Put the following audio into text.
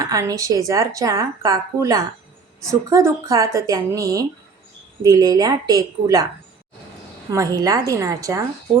आणि शेजारच्या काकूला, सुखदुःखात त्यांनी दिलेल्या टेकूला. महिला दिनाच्या.